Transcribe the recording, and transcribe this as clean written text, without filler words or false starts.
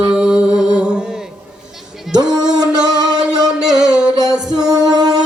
দুনয়নে রসুল।